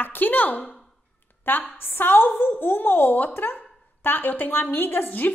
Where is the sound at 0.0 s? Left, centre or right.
Left.